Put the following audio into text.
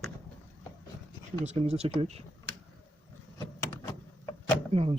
Biraz kendimize çekerek.